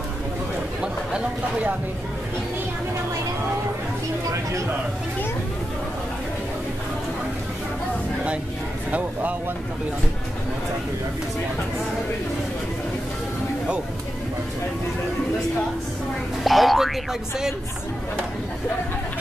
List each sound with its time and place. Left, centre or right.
1.1 s speech: centre
16.4 s speech: centre